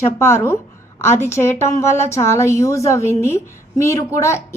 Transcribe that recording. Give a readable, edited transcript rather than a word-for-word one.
చెప్పారు. అది చేయటం వల్ల చాలా యూజ్ అవ్వింది. మీరు కూడా.